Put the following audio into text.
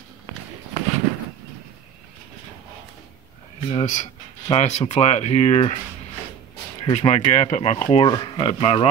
Yes, nice and flat here. Here's my gap at my quarter, at my